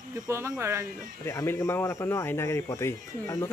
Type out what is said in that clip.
Gípomang baru amilo. Are amil gímang apa no aina gari potei.